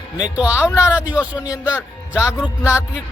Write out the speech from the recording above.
નહીં તો આવનારા દિવસોની અંદર જાગૃત નાગરિક.